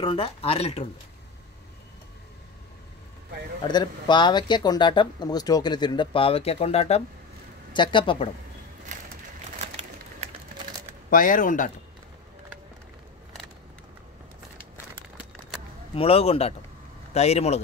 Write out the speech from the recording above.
ലിറ്ററുണ്ട്, അര ലിറ്ററുണ്ട്. അടുത്തൊരു പാവയ്ക്ക കൊണ്ടാട്ടം നമുക്ക് സ്റ്റോക്കിലെത്തിയിട്ടുണ്ട്. പാവയ്ക്ക കൊണ്ടാട്ടം, ചക്കപ്പപ്പടം, പയർ കൊണ്ടാട്ടം, മുളക് കൊണ്ടാട്ടം, തൈര് മുളക്.